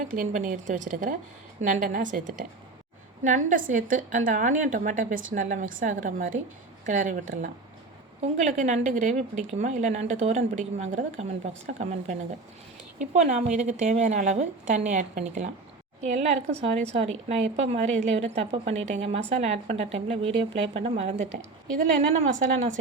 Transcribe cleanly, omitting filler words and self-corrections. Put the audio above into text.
Clean பண்ணி எடுத்து வச்சுருக்கிற நண்டை நான் சேர்த்துட்டேன். நண்டை சேர்த்து அந்த onion tomato paste நல்லா மிக்ஸ் ஆகுற மாதிரி கிளறி விட்டுறலாம். உங்களுக்கு நண்டு கிரேவி பிடிக்குமா இல்லை நண்டு தோரன் பிடிக்குமாங்கிறத கமெண்ட் பாக்ஸில் கமெண்ட் பண்ணுங்கள். இப்போது நாம் இதுக்கு தேவையான அளவு தண்ணி ஆட் பண்ணிக்கலாம். எல்லாருக்கும் சாரி, நான் எப்போ மாதிரி இதில் ஒரு தப்பு பண்ணிட்டேங்க. மசாலா ஆட் பண்ணுற டைமில் வீடியோ ப்ளே பண்ண மறந்துட்டேன். இதில் என்னென்ன மசாலா நான்